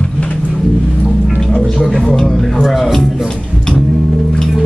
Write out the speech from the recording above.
I was looking for her in the crowd, you know.